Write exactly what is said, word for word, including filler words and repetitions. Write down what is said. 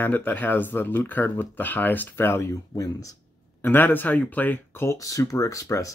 Bandit that has the loot card with the highest value wins. And that is how you play Colt Super Express.